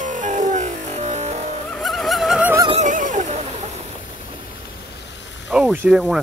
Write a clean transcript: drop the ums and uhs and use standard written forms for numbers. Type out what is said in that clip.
Oh, she didn't want